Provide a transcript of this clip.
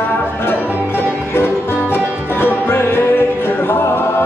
Break your heart.